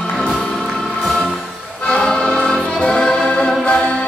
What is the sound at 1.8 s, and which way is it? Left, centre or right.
Music, centre.